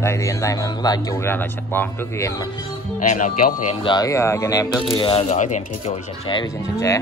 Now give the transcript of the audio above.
Đây thì anh em chúng ta chùi ra là sạch bon. Trước khi anh em nào chốt thì em gửi cho anh em, trước khi gửi thì em sẽ chùi sạch sẽ, vệ sinh sạch sẽ.